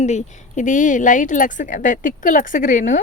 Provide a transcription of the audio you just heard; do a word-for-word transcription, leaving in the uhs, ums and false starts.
ఇది light Lux, అదే thick Lux green.